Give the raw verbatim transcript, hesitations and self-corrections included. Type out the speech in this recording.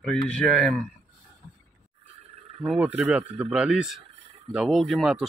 Проезжаем. Ну вот, ребята, добрались до Волги матушки.